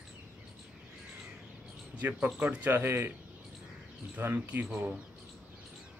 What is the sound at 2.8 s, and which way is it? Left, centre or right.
Speech, right.